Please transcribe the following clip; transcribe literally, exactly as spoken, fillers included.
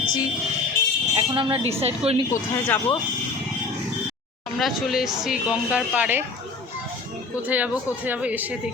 এখন আমরা ডিসাইড করিনি কোথায় যাব। আমরা চলে এসেছি গঙ্গার পাড়ে। কোথায় যাব, কোথায় যাব, এসে।